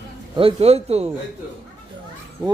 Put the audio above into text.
ওই তো, ওই তো।